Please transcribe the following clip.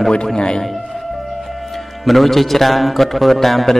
6ថ្ងៃ។ មនុស្សជាច្រើនក៏ធ្វើតាមព្រះ